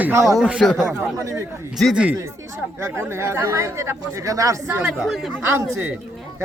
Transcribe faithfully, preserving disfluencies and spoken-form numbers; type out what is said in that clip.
অবশ্যই। জি জি। এখন হ্যাঁ, এখানে আসছি আমরা, আনছে।